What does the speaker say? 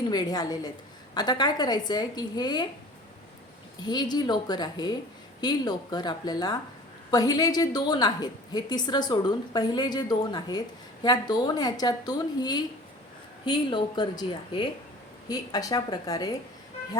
वेढे आलेले आहेत. आता काय करायचं आहे की ही जी लोकर आहे, ही लोकर आपल्याला पहिले जे दोन आहेत, हे तिसरं सोडून पहिले जे दोन आहेत, ह्या दोन ह्याच्यातून ही लोकर जी आहे ही अशा प्रकारे ह्या.